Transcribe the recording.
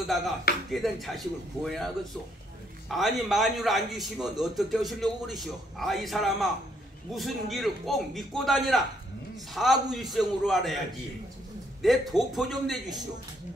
그러다가 죽게 된 자식을 구원해야겠소. 아니 만유를 안 주시면 어떻게 하시려고 그러시오. 아, 이 사람아 무슨 일을 꼭 믿고 다니라. 사구일생으로 알아야지. 내 도포 좀 내주시오.